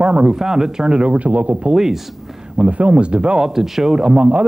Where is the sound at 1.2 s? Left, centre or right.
Right.